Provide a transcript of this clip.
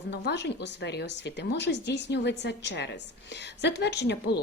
Повноважень у сфері освіти може здійснюватися через затвердження положень.